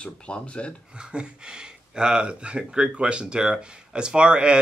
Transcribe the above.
Or plums, Ed? Great question, Tara. As far